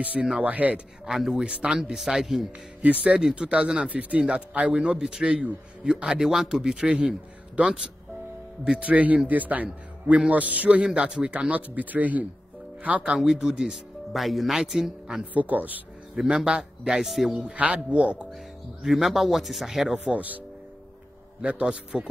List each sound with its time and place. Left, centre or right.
0.0 s a man's voice: right
1.0 s a man's voice: centre
2.8 s a man's voice: right
8.8 s a man's voice: right
13.2 s a man's voice: centre
14.1 s a man's voice: centre
15.3 s speech: right
16.3 s a man's voice: centre
17.5 s a man's voice: right
18.8 s speech: centre
20.0 s a man's voice: right